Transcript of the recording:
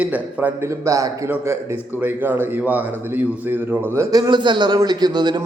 പിന്നെ ഫ്രണ്ടിലും ബാക്കിലും ഒക്കെ ഡിസ്ക് ബ്രേക്ക് ആണ് ഈ വാഹനത്തിൽ യൂസ് ചെയ്തിട്ടുള്ളത്. നിങ്ങൾ സെല്ലറെ വിളിക്കുന്നതിന്.